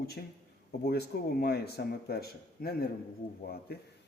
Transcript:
Учень обов'язково має саме перше не нервувати.